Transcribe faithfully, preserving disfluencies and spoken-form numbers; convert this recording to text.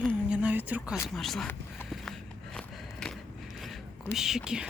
Мені навіть рука змерзла. Кущики.